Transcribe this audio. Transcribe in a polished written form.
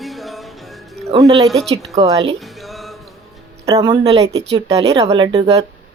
ఉండలు అయితే చుట్టుకోవాలి. రవ్వ ఉండలు అయితే చుట్టాలి. రవ్వ లడ్డుగా.